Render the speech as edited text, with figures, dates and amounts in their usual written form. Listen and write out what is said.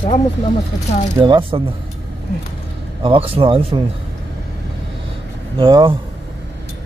Da muss man was bezahlen. Ja, was dann? Erwachsene einzeln. Naja.